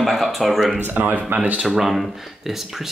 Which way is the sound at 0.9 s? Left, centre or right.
Right.